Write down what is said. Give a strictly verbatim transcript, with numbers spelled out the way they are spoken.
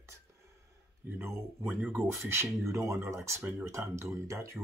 You know, when you go fishing, you don't want to like spend your time doing that. You